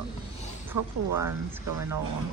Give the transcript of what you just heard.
Proper ones going on.